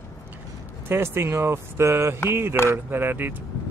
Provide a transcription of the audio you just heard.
Testing of the heater that I did.